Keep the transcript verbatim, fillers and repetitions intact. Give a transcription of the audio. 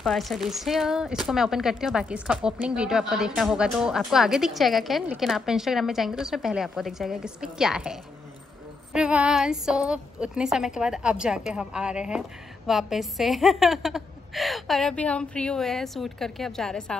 Parcel is here. इसको मैं open करती हूँ, बाकी इसका ओपनिंग वीडियो आपको देखना होगा तो आपको आगे दिख जाएगा क्या, लेकिन आप इंस्टाग्राम में जाएंगे तो उसमें पहले आपको दिख जाएगा कि इसमें क्या है। एवरीवन, सो उतने समय के बाद अब जाके हम आ रहे हैं वापस से और अभी हम फ्री हुए हैं सूट करके, अब जा रहे हैं।